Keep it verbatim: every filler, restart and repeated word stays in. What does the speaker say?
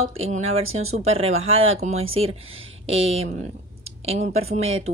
En una versión súper rebajada, como decir, eh, en un perfume de tu.